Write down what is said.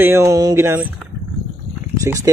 Yung ginamit. 60.